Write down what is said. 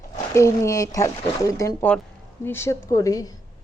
এই নিয়েই থাকবে। 2 দিন পর নিষেধ করি।